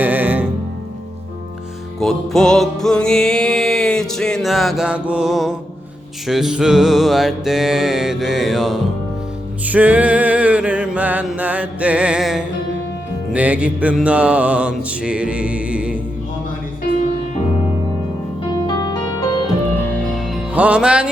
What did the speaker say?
곧 폭풍이 지나가고 추수할 때 되어 주를 만날 때 내 기쁨 넘치리. 험한 이 세상. 험한.